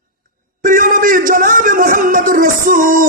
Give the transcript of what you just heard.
প্রিয় নবী জনাবে মুহাম্মদুর রাসূল।